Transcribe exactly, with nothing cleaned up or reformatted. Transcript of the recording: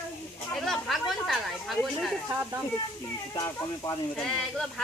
এগুলো ভাগন তারাই, ভাগন তারাই। তিনশো টাকা কমে পাওয়া যাবে। হ্যাঁ, এগুলো।